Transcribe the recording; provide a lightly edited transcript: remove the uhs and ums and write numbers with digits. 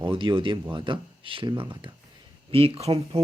어디 어디에 뭐하다? 실망하다. Be composed.